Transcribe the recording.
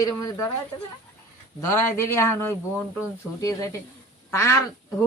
এর মধ্যে ধরাইতেছে না, ধরাই দিলি এখন ওই বোন টোন ছুটে যেটে তার।